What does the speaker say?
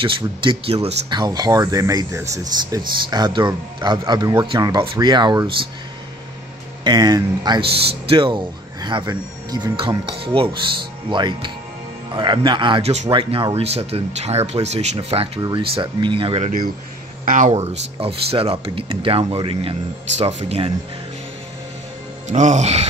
Just ridiculous how hard they made this. I've been working on it about 3 hours, and I still haven't even come close. Like, I just right now reset the entire PlayStation to factory reset, meaning I've got to do hours of setup and downloading and stuff again. Oh.